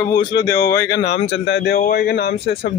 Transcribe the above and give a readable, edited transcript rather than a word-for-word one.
पूछ लो, देवा भाई का नाम चलता है, देवा भाई के नाम से सब।